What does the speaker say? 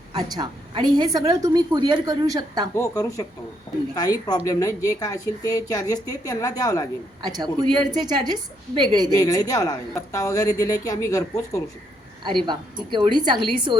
अच्छा, आणि हे सगळं तुम्ही कुरिअर करू शकता? हो, करू शकतो, काही प्रॉब्लेम नाही. जे काय असेल ते चार्जेस ते त्यांना द्यावं लागेल. अच्छा, कुरिअरचे चार्जेस वेगळे द्यायचे. वेगळे द्यावं लागेल. पत्ता वगैरे दिले की आम्ही घरपोच करू शकतो. अरे वा, ही केवढी चांगली सोय.